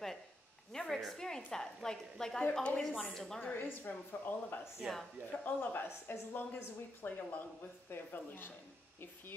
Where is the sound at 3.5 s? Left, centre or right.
Left.